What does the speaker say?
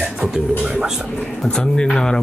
ホテルでございました。残念ながら。